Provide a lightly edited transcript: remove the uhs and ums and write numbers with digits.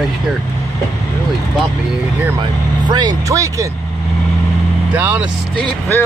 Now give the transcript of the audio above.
Right here, really bumpy. You can hear my frame tweaking down a steep hill.